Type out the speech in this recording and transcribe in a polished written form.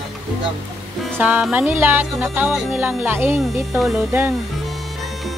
Sa Manila, tinatawag nilang laing. Dito, ludang.